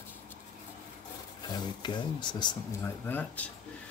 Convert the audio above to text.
There we go, so something like that.